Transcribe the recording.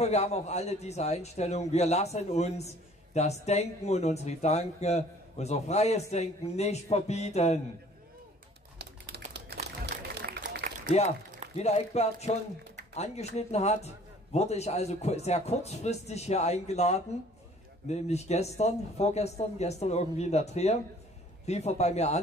Wir haben auch alle diese Einstellung, wir lassen uns das Denken und unsere Gedanken, unser freies Denken nicht verbieten. Ja, wie der Eckbert schon angeschnitten hat, wurde ich also sehr kurzfristig hier eingeladen, nämlich gestern, vorgestern, gestern irgendwie in der Drehe, rief er bei mir an.